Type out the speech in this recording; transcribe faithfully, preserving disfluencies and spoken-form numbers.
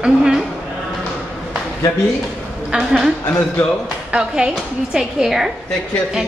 Mm-hmm. Gabi, Uh-huh. I must go. Okay, you take care. Take care. And